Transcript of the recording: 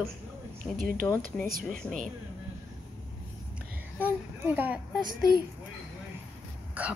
And you don't mess with me. And we got Leslie.